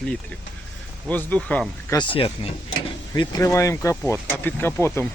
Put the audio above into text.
Літрів. Воздухан касетний. Відкриваємо капот, а під капотом.